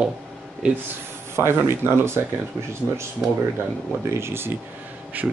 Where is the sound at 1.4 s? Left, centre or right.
Right.